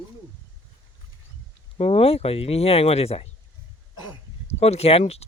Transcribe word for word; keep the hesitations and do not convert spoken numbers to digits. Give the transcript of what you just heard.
โอ้ยข่อยสิมีแห้งว่าได้ใส่ คนแขน